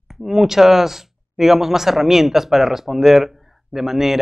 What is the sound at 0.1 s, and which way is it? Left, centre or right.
Speech, centre.